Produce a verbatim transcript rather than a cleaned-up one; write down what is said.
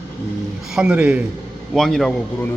이 하늘의 왕이라고 부르는.